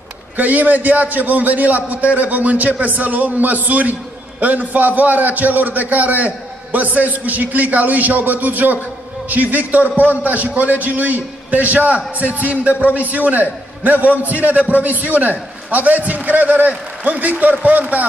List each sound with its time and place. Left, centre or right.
0.4 s a man's voice: right